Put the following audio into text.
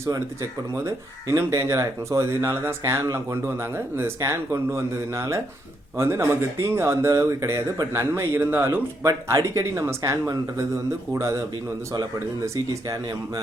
எடுத்து செக் பண்ணும்போது இன்னும் டேஞ்சராக இருக்கும். ஸோ இதனால தான் ஸ்கேன்லாம் கொண்டு வந்தாங்க. இந்த ஸ்கேன் கொண்டு வந்ததுனால வந்து நமக்கு தீங்கு அந்த அளவுக்கு கிடையாது. பட் நன்மை இருந்தாலும் பட் அடிக்கடி நம்ம ஸ்கேன் பண்ணுறது வந்து கூடாது அப்படின்னு வந்து சொல்லப்படுது. இந்த சிடி ஸ்கேன்,